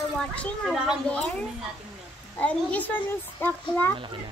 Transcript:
Watching over there. And this one is the clock. Malaki na.